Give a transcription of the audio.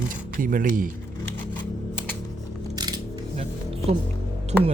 จากพรีเมียร์ลีก ทุ่มเงิน